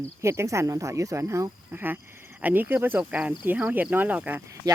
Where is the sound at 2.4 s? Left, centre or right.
Right.